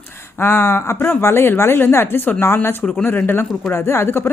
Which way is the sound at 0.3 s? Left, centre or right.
Left.